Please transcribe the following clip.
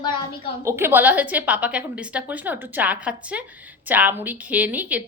ওকে বলা হয়েছে পাপাকে এখন ডিস্টার্ব করিস না, একটু চা খাচ্ছে, চা মুড়ি খেয়ে নিক।